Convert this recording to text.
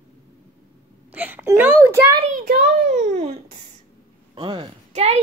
No, Daddy, don't. What? Daddy.